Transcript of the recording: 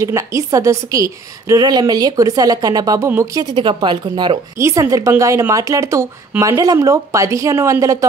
జరిగిన ఈ సదస్సుకి rural MLA Kurasala Kannababu ముఖ్య అతిథిగా పాల్గొన్నారు. ఈ సందర్భంగా ఆయన మాట్లాడుతూ మండలంలో 1500.